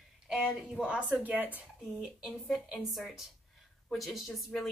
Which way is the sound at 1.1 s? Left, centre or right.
Right.